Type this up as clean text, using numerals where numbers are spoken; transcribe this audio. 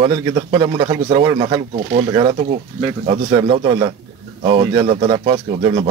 ولل کې د خپل موږ خلکو سره ورنه خلکو خپل غیرت کو او د سره ملاو تړله او د الله تعالی پاس کې.